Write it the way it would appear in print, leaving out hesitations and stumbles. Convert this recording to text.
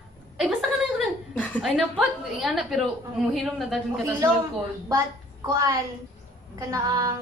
Ay, basta ka na. Ay, napat. Ingana, pero muhilom na dayon ka ta Hilom. cold. But kuan kana ang.